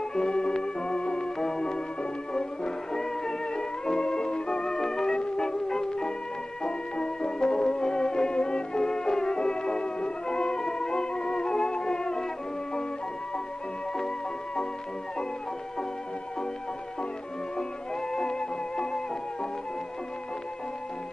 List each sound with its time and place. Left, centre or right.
0.1 s music: centre
5.1 s music: left
13.9 s music: centre
18.1 s music: centre